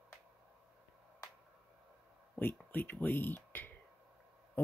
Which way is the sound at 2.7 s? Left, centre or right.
Left.